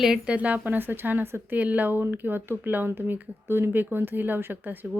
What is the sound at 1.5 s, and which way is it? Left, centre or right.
A woman's voice, right.